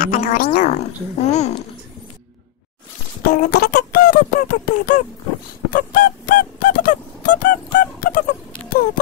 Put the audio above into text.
Panoorin nyo.